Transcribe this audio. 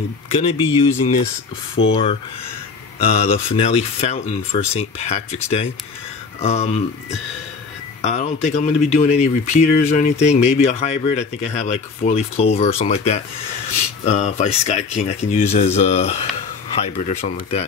I'm gonna be using this for the Finale Fountain for St. Patrick's Day. I don't think I'm going to be doing any repeaters or anything. Maybe a hybrid. I think I have like four-leaf clover or something like that. If I Sky King, I can use as a hybrid or something like that.